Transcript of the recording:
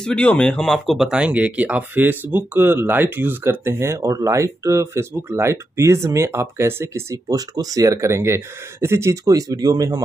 इस वीडियो में हम आपको बताएंगे कि आप Facebook light use करते हैं और Facebook light page में आप कैसे किसी पोस्ट को शेयर करेंगे। इसी चीज़ को इस वीडियो में हम